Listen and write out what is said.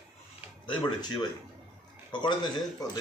दही बड़ी अच्छी है भाई, पकौड़े इतने अच्छे।